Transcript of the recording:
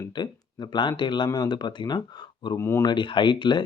இந்த பிளான்ட் எல்லாமே வந்து பார்த்திங்கன்னா ஒரு 3 அடி ஹைட்டில்.